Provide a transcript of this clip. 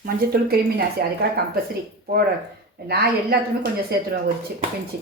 மஞ்சத்தூள் கிருமி நாசி அதுக்காக கம்பல்சரி போட. நான் எல்லாத்துக்குமே கொஞ்சம் சேர்த்துருவேன் ஒரு பிஞ்சு.